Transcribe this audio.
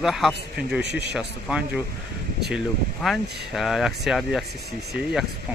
756 65 45 1 1 133.